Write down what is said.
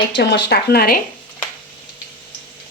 एक चम्मच टाकणार आहे.